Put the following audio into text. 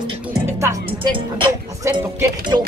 Tú estás intentando hacer lo que yo.